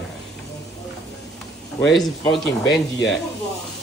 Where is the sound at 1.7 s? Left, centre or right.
Centre.